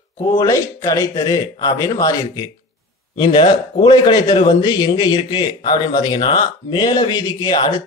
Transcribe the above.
கூளை கடை தெரு அப்படின்னு மாறி இருக்கு. இந்த கூளை கடை தெரு வந்து எங்க இருக்கு அப்படின்னு பாத்தீங்கன்னா மேல வீதிக்கு அடுத்த.